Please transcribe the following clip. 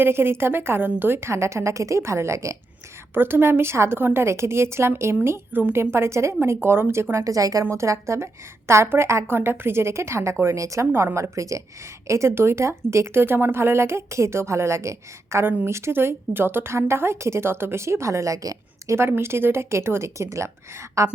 রেখে দিতে হবে, কারণ দই ঠান্ডা ঠান্ডা খেতেই ভালো লাগে। প্রথমে আমি 7 ঘন্টা রেখে দিয়েছিলাম এমনি রুম টেম্পারেচারে, মানে গরম যে কোনো একটা জায়গার মধ্যে রাখতে হবে। তারপরে 1 ঘন্টা ফ্রিজে রেখে ঠান্ডা করে নিয়েছিলাম নর্মাল ফ্রিজে। এতে দইটা দেখতেও যেমন ভালো লাগে, খেতেও ভালো লাগে, কারণ মিষ্টি দই যত ঠান্ডা হয় খেতে তত বেশি ভালো লাগে। এবার মিষ্টি দইটা কেটেও দেখিয়ে দিলাম।